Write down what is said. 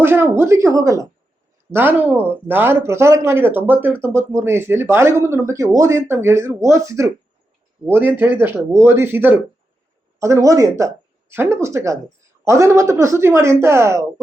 ಬಹುಶಃ ನಾವು ಓದಲಿಕ್ಕೆ ಹೋಗಲ್ಲ. ನಾನು ಪ್ರಚಾರಕನಾಗಿದ್ದೆ 92 93ನೇ ಇಸ್ವಿಯಲ್ಲಿ. ಬಾಳೆಗೊಂಬೆ ನಂಬಿಕೆ ಓದಿ ಅಂತ ನಮ್ಗೆ ಹೇಳಿದ್ರು, ಓದಿಸಿದ್ರು. ಓದಿ ಅಂತ ಹೇಳಿದಷ್ಟೇ, ಓದಿಸಿದರು. ಅದನ್ನು ಓದಿ ಅಂತ, ಸಣ್ಣ ಪುಸ್ತಕ ಅದು. ಅದನ್ನು ಮತ್ತೆ ಪ್ರಸ್ತುತಿ ಮಾಡಿ ಅಂತ.